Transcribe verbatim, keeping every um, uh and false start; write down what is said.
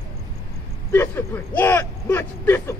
Discipline. What? Much discipline.